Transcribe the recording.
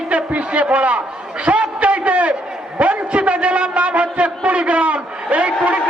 পিছিয়ে পড়া সবচাইতে বঞ্চিত জেলার নাম হচ্ছে কুড়িগ্রাম। এই কুড়িগ্রাম।